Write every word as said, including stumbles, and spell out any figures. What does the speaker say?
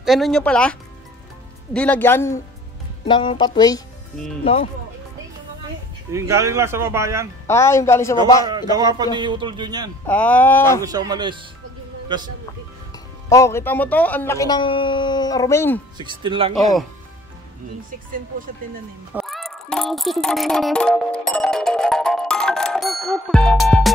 Ano nyo pala? Dinagyan ng pathway, Mm. no? Yung galing lang sa baba yan. Ah, yung galing sa baba. Gawa, gawa pa ni Utol Jun yan. Ah. Bago siya umalis. Kasi Oh, kita mo to, ang laki ng romaine. sixteen lang yan. Oh. Yung sixteen po siya tinanim.